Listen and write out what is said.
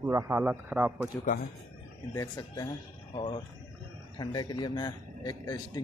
पूरा हालत ख़राब हो चुका है, देख सकते हैं। और ठंडे के लिए मैं एक स्टिंग।